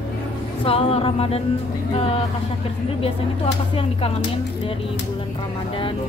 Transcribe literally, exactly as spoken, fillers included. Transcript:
Soal Ramadan, eh, Kak Syakir sendiri biasanya tuh apa sih yang dikangenin dari bulan Ramadan?